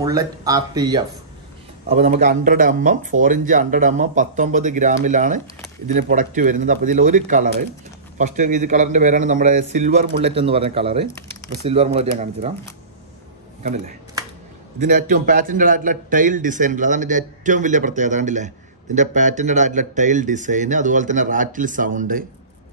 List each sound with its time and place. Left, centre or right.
0.0 s a man's voice: centre
14.8 s a man's voice: right